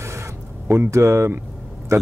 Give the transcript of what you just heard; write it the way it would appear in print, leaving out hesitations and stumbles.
Und da